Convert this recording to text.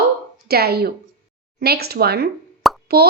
Dare you? Next one.